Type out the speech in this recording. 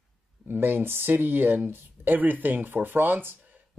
main city and everything for France.